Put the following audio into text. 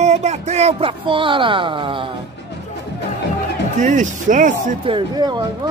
Bateu pra fora! Que chance perdeu agora!